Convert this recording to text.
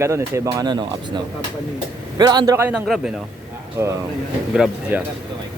Ganun eh, sa ibang ano, no, apps, no. Company. Pero under kayo ng Grab eh, no? Oo, Grab siya.